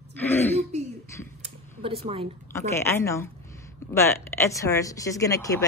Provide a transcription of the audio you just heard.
But it's mine. Okay, I know. But it's hers. She's gonna keep it.